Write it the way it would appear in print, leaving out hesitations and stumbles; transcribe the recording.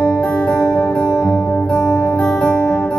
(no speech)